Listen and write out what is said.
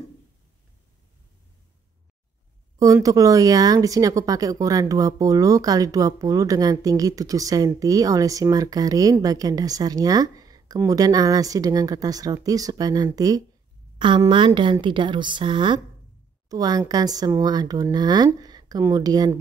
Untuk loyang di sini aku pakai ukuran 20 kali 20 dengan tinggi 7 cm, olesi margarin bagian dasarnya, kemudian alasi dengan kertas roti supaya nanti aman dan tidak rusak. Tuangkan semua adonan, kemudian.